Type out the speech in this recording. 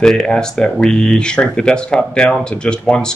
They asked that we shrink the desktop down to just one